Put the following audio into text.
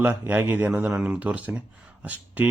ಹೇಗಿದೆ ಅನ್ನೋದು ನಾನು ನಿಮ್ಗೆ ತೋರಿಸ್ತೀನಿ ಅಷ್ಟೇ.